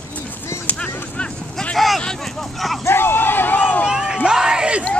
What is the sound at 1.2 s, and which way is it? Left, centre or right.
Speech, left.